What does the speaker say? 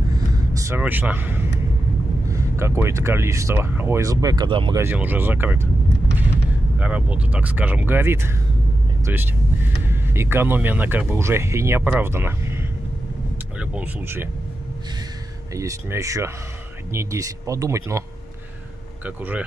Срочно какое-то количество ОСБ, когда магазин уже закрыт. Работа, так скажем, горит. То есть экономия, она как бы уже и не оправдана. В любом случае, есть у меня еще дней 10 подумать, но, как уже